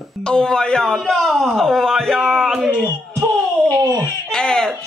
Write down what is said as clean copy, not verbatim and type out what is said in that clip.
Oh my god! 4, Oh my god! 3, 2, 1.